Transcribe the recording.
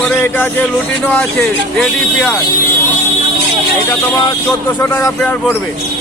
এটা আছে লুটিনো আছে, রেডি পেয়ার, এটা তোমার 1400 টাকা পেয়ার পড়বে।